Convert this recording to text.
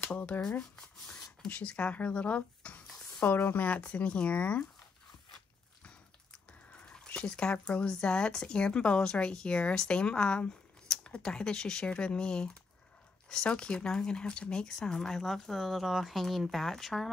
Folder. And she's got her little photo mats in here. She's got rosettes and bows right here. Same die that she shared with me. So cute. Now I'm gonna have to make some. I love the little hanging bat charm.